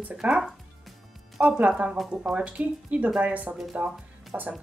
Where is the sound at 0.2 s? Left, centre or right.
Right.